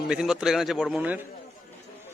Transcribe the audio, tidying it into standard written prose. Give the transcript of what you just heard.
মেশিনপত্র এখানে আছে বর্মনের।